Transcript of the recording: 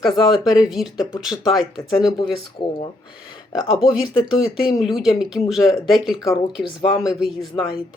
Сказали, перевірте, почитайте, це не обов'язково. Або вірте тим людям, яким вже декілька років з вами, ви їх знаєте.